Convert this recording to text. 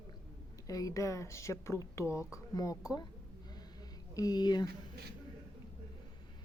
Йде ще пруток моко. І.